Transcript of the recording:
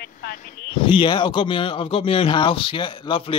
Family? Yeah, I've got my own house. Yeah, lovely.